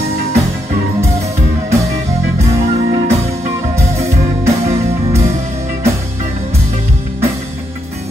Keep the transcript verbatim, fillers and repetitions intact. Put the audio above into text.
(no speech)